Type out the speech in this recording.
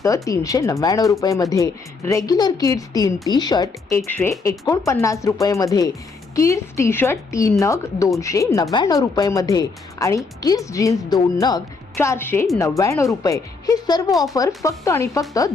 399 रुपयेमध्ये, regular kids तीन T shirt 149 रुपयेमध्ये, kids T shirt तीन नग 299 रुपयेमध्ये आणि किड्स जीन्स दोन नग 499 रुपये. हे सर्व ऑफर फक्त आणि फक्त.